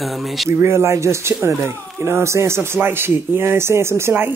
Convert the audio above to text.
We real life just chilling today. You know what I'm saying? Some slight shit. You know what I'm saying? Some slight.